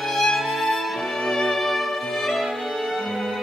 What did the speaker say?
(no speech)